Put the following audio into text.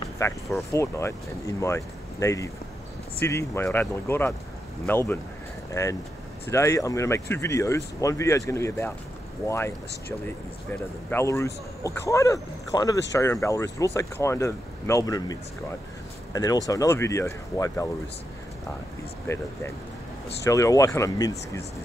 In fact, for a fortnight, and in my native city, my rodnoy gorod, Melbourne. And today I'm going to make two videos. One video is going to be about why Australia is better than Belarus, or kind of Australia and Belarus, but also kind of Melbourne and Minsk, right? And then also another video, why Belarus is better than Australia, or why kind of Minsk is